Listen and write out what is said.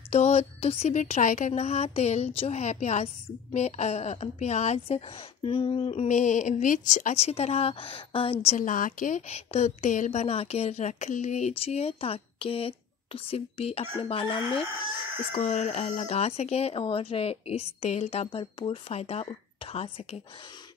तो तुसी भी ट्राई करना है। तेल जो है प्याज में विच अच्छी तरह जला के तो तेल बना के रख लीजिए, ताकि तुसी भी अपने बालों में इसको लगा सकें और इस तेल का भरपूर फ़ायदा उठा सकें।